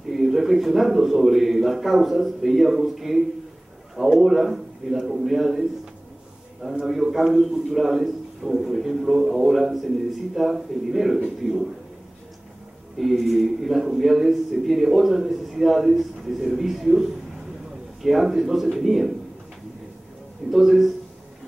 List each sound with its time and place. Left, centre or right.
0.1 s a man's voice: centre
6.6 s a man's voice: centre
13.0 s a man's voice: centre
18.0 s a man's voice: centre
20.5 s a man's voice: centre